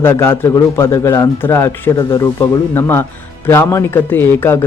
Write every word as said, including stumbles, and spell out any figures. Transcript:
ಗಾತ್ರಗಳು, ಪದಗಳ ಅಂತರ, ಅಕ್ಷರದ ರೂಪಗಳು ನಮ್ಮ ಪ್ರಾಮಾಣಿಕತೆ, ಏಕಾಗ್ರತೆ.